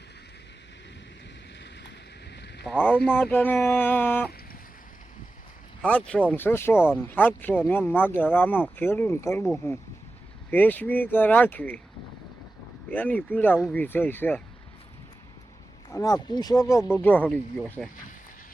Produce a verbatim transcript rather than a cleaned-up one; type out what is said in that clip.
ભાવમાં તને સાતસો ને છસો ને સાતસો ને એમ માગે. હવે આમાં ખેડૂત કરવું હું, વેચવી કે રાખવી, એની પીડા ઊભી થઈ છે. અને આ કૂસો તો બધો હળી ગયો છે.